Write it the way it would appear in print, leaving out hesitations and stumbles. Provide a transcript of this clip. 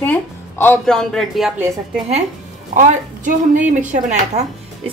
हैं और brown bread भी आप ले सकते हैं। और जो हमने ये मिक्सचर बनाया था।